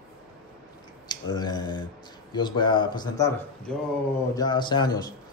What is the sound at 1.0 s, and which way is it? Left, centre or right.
A man's voice, centre.